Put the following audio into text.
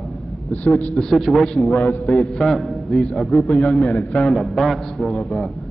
The situation was they had found, a group of young men had found a box full of